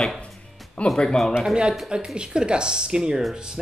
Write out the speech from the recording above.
I'm gonna break my own record. I mean, he could have got skinnier.